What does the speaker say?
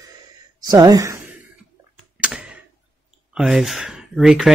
So I've recreated.